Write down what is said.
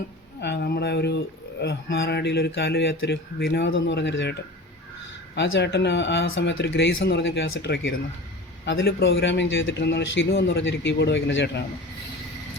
നമ്മുടെ ഒരു മാറാടിയിലൊരു കാലുവയ്യാത്തൊരു വിനോദ് എന്ന് പറഞ്ഞൊരു ചേട്ടൻ. ആ ചേട്ടൻ ആ സമയത്തൊരു ഗ്രേസ് എന്ന് പറഞ്ഞ കാസറ്റ് ഇറക്കിയിരുന്നു. അതിൽ പ്രോഗ്രാമിങ് ചെയ്തിട്ടിരുന്ന ഷിനു എന്ന് പറഞ്ഞൊരു കീബോർഡ് വായിക്കുന്ന ചേട്ടനാണ്.